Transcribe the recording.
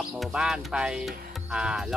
หมู่บ้านไป